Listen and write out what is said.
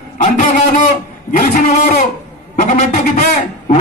అంతేకాదు, గెలిచిన వారు ఒక మెట్టెక్కితే.